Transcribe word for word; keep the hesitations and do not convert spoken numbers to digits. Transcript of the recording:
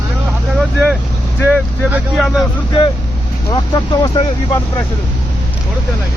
যে যে যে ব্যক্তি আল্লাহ রসুলকে রক্তাক্ত অবস্থায় ইবাদত করেছিল।